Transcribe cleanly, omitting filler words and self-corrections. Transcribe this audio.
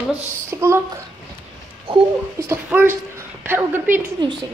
Let's take a look. Who is the first pet we're going to be introducing?